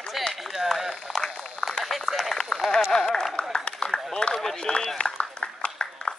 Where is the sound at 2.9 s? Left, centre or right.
Centre.